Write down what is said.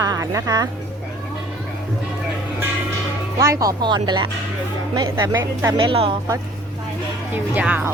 านนะคะ ไหว้ขอพรไปแล้ว แต่ไม่รอก็ คิวยาว